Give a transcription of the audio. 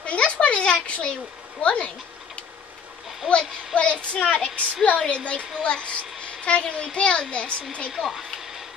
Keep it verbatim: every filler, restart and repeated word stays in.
And this one is actually running. When, when it's not exploded like the rest. So I can repair this and take off.